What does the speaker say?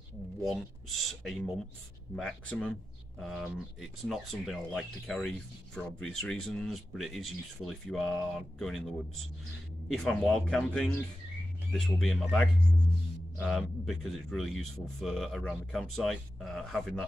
once a month maximum. It's not something I like to carry for obvious reasons, but it is useful if you are going in the woods. If I'm wild camping, this will be in my bag because it's really useful for around the campsite. Having that